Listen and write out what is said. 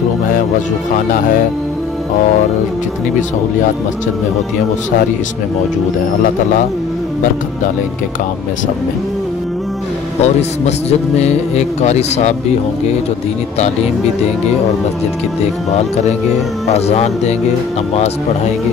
Room है, वज़ू खाना है और जितनी भी सहूलियात मस्जिद में होती हैं वो सारी इसमें मौजूद हैं। अल्लाह ताला बरकत डाले इनके काम में सब में। और इस मस्जिद में एक कारी साहब भी होंगे जो दीनी तालीम भी देंगे और मस्जिद की देखभाल करेंगे, अज़ान देंगे, नमाज़ पढ़ाएंगे।